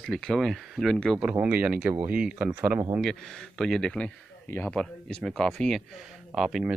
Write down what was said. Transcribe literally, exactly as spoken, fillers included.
लिखे हुए हैं जो इनके ऊपर होंगे, यानी कि वही कंफर्म होंगे। तो ये देख लें, यहाँ पर इसमें काफ़ी हैं, आप इनमें।